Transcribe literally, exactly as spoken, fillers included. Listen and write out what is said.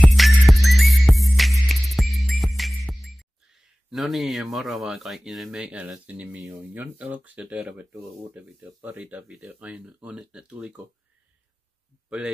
No niin, moro vaan kaikille, meikäläisen nimi on Jon Eloks ja tervetuloa uuteen video pari. Tämä video aina on, että tuliko.